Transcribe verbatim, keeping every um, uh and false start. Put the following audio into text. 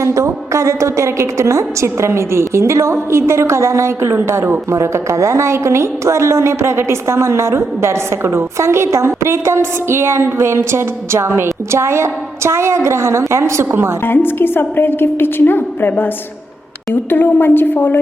తో కథతో తెరకెక్కుతున్న చిత్రం ఇది. ఇందులో ఇద్దరు కథానాయకులుంటారు. మరొక కథానాయకుని త్వరలోనే ప్రకటిస్తామన్నారు దర్శకుడు. సంగీతం ప్రీతమ్స్ ఏ and venture Jame జాయ, ఛాయాగ్రహణం M Sukumar. Fans కి సర్ప్రైజ్ గిఫ్ట్ ఇచ్చిన ప్రభాస్. యూత్లో మంచి ఫాలోయింగ్.